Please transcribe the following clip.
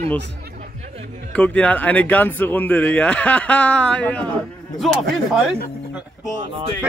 Muss. Guck den an, eine ganze Runde, Digga. Ja. So, auf jeden Fall.